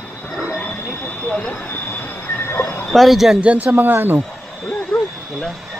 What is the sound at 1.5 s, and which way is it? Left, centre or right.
Vehicle, left.